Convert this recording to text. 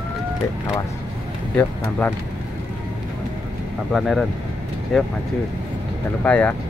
Oke, awas. Yuk, pelan-pelan. Pelan-pelan, Aaron. Yuk, maju. Jangan lupa ya.